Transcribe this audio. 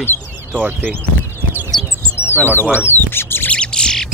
Torti. Torti.